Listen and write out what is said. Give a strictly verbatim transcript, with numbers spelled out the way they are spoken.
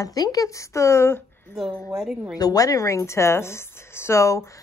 I think it's the The wedding ring. The wedding ring test. So.